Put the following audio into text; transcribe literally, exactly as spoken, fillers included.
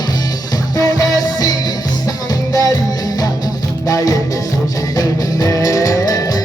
또다시 쌍다리가 나에게 소식을 묻네.